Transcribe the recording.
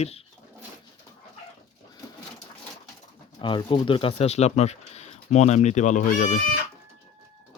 আর কবুতরের কাছে আসলে আপনার মন এমনিতে ভালো হয়ে যাবে।